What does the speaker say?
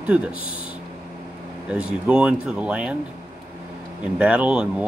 Do this as you go into the land in battle and war.